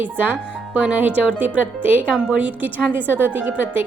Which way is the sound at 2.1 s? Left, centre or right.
Centre.